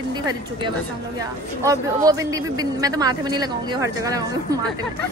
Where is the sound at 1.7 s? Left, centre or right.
Centre.